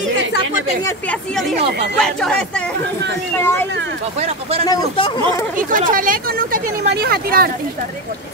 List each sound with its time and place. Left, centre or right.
2.0 s speech: centre
4.2 s speech: right
4.6 s speech: left
5.6 s speech: right